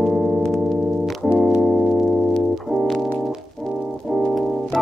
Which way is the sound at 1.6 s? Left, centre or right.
Centre.